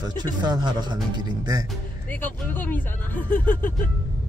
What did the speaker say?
출산하러 가는 길인데. 내가 물검이잖아.